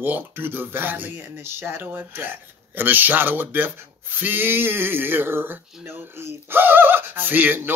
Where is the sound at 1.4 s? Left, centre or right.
Right.